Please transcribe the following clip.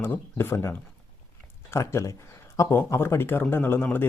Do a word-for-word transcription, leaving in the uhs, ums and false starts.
Different ആണ്. Correct അല്ലേ? അപ്പോൾ അവർ പഠിക്കാറുണ്ട് എന്നുള്ളത് നമ്മൾ.